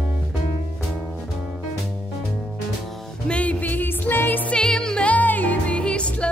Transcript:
Maybe he's lazy, maybe he's slow.